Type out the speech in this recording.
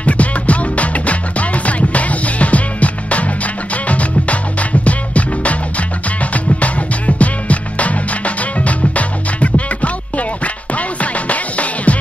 Oh, it's like that now. Oh, it's like that now.